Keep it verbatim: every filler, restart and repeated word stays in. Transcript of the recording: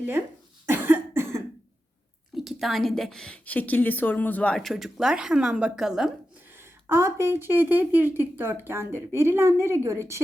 İki tane de şekilli sorumuz var çocuklar. Hemen bakalım. A B C D bir dikdörtgendir. Verilenlere göre